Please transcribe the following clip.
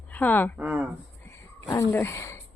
ಹಾ. ಅಂದ್.